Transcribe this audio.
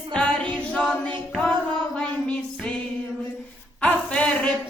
Старі жони коровай місили, а перед.